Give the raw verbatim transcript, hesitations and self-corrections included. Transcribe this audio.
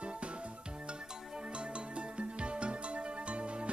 (no speech)